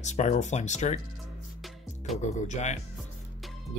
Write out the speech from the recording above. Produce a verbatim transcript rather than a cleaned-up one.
Spiral Flame Strike, Go Go Go Giant.